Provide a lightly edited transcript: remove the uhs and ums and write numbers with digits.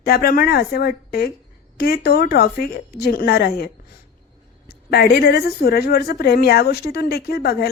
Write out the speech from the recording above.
त्याप्रमाणे असे वाटते की तो ट्रॉफी जिंकणार आहे. पॅडी दादाचं सूरजवरचं प्रेम या गोष्टीतून देखील बघायला.